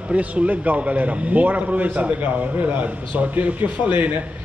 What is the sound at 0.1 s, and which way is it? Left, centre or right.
A man's voice, right.